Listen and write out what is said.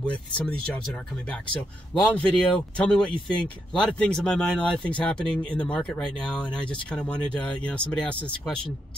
with some of these jobs that aren't coming back. So long video, tell me what you think. A lot of things in my mind, a lot of things happening in the market right now. And I just kind of wanted to, you know, somebody asked this question.